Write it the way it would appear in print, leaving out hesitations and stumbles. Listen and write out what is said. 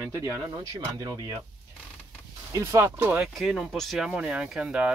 Diana, non ci mandino via. Il fatto è che non possiamo neanche andare.